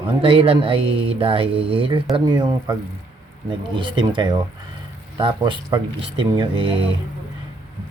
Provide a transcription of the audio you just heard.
Ang dahilan ay dahil alam niyo yung pag nag-steam kayo, tapos pag steam nyo eh.